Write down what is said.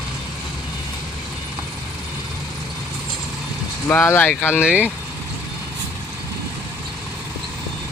มาหลายคันเลย